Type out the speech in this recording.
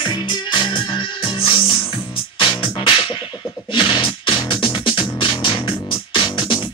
(no speech)